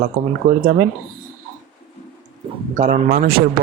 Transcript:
Comment করে যাবেন, কারণ মানুষের।